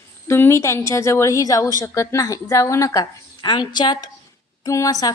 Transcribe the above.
तुम्ही त्यांच्याजवळही जाऊ शकत नाही, जाऊ नका. आमच्यात किंवा.